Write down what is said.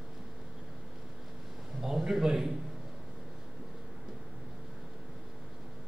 Bounded by